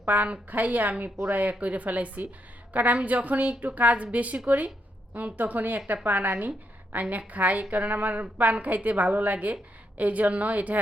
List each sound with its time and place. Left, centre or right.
0.0 s a woman's voice: right